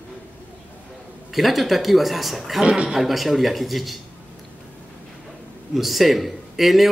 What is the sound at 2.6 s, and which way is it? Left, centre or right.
Speech, right.